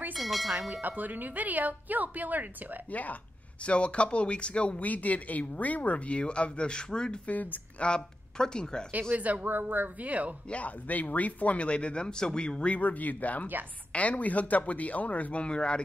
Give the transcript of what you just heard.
Every single time we upload a new video, you'll be alerted to it. Yeah. So a couple of weeks ago, we did a re-review of the Shrewd Foods Protein Crisps. It was a re-review. Yeah, they reformulated them, so we re-reviewed them. Yes. And we hooked up with the owners when we were out of